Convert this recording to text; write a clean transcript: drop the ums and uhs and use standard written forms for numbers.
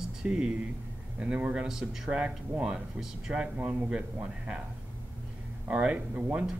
T, and then we're going to subtract 1. If we subtract 1, we'll get 1/2. All right, the 1